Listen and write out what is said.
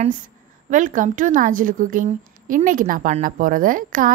Friends, welcome to Nanjil cooking. இன்றைக்கி நான் பண்ண போகிறது